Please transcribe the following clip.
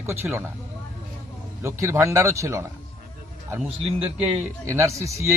ছিল না, লক্ষ্মীর ভান্ডারও ছিল না, আর মুসলিমদেরকে এনআরসি সিএ।